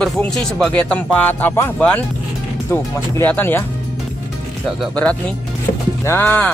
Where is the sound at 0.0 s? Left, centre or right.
Centre.